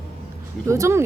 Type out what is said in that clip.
유튜브? 요즘.